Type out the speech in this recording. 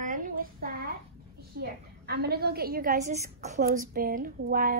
With that, here, I'm gonna go get your guys' clothespin while